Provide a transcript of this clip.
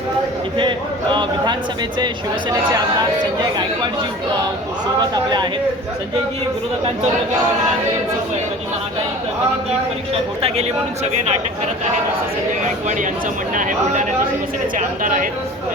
इथे विधानसभेचे शिवसेनेचे आमदार संजय गायकवाडजी सोबत आपले आहेत. संजयजी, विरोधकांचं रोज एक नवीन आंदोलन सुरू आहे. कधी महागाई तर कधी नीट परीक्षा घोटा गेली म्हणून सगळे नाटक करत आहेत, असं संजय गायकवाड यांचं म्हणणं आहे. बुलढाण्याचे शिवसेनेचे आमदार आहेत.